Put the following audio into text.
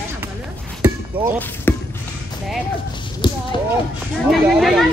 Tốt. Đẹp. Tốt.